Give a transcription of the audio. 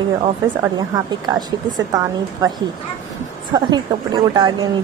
Office और यहाँ पे काशी की सतानी वही सारे कपड़े उठा के।